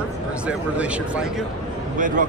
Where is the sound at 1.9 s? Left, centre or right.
Right.